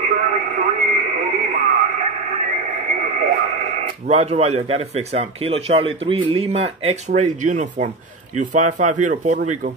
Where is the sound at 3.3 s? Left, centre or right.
Right.